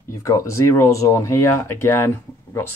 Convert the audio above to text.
You've got the zero zone here. Again, we've got